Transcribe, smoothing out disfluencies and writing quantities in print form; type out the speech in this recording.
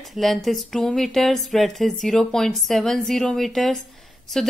Length is 2 meters, breadth is 0.70 meters. So